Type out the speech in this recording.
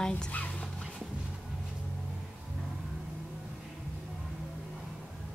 Night.